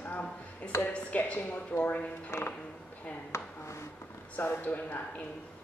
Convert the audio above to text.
Instead of sketching or drawing in paint and pen, started doing that in